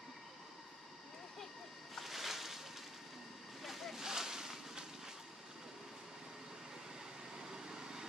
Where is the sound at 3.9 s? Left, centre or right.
Centre.